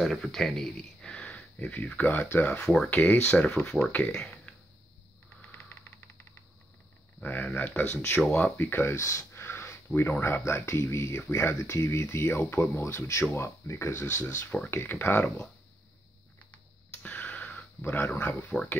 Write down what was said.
Set it for 1080. If you've got 4K, set it for 4K. And that doesn't show up because we don't have that TV. If we had the TV, the output modes would show up because this is 4K compatible. But I don't have a 4K.